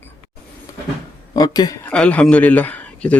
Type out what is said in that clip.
Okey, alhamdulillah. Kita